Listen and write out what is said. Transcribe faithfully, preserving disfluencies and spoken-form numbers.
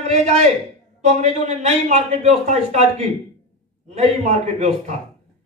अंग्रेज आए तो अंग्रेजों ने नई मार्केट व्यवस्था स्टार्ट की, नई मार्केट व्यवस्था।